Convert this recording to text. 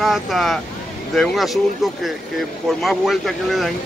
Trata de un asunto que por más vuelta que le den,